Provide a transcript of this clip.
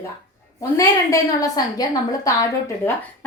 1 2 എന്നുള്ള സംഖ്യ നമ്മൾ താഴോട്ടിടുക.